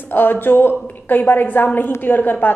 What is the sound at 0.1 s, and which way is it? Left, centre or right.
A woman's voice, left.